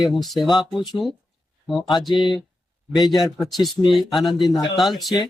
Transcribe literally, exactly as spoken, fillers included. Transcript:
હું સેવા આપું છું. આજે બે હજાર પચીસમી આનંદી નાતાલ છે.